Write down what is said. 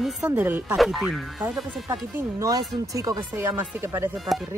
Son del Paquitín. ¿Sabes lo que es el Paquitín? No es un chico que se llama así, que parece Paquirrín.